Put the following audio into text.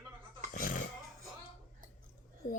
왜?